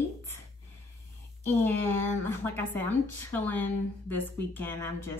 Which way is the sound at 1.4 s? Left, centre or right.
Centre.